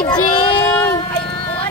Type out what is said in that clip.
J.